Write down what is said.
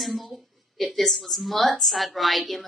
Symbol. If this was months, I'd write